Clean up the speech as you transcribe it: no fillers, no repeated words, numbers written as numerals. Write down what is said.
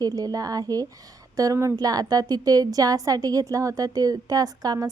केलेला आहे. तर म्हटलं आता तिथे ज्यासाठी घेतला होता ते त्याच कामासाठी.